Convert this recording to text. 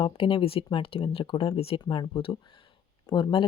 ಶಾಪ್ಗೆ ವಿಸಿಟ್ ಮಾಡ್ತೀವಿ ಅಂದರೆ ಕೂಡ ವಿಸಿಟ್ ಮಾಡ್ಬೋದು.